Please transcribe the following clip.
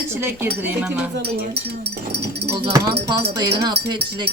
Çilek yedireyim hemen. O zaman pasta yerine Ata'ya çilek.